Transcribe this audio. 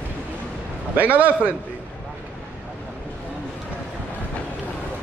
Venga de frente.